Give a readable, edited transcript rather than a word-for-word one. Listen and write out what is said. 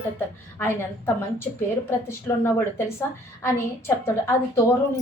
ఆయన ఎంత మంచి పేరు ప్రతిష్టలు ఉన్నవాడు తెలుసా అని చెప్తాడు. అది దూరం.